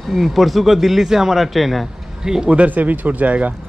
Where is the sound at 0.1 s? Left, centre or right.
Centre.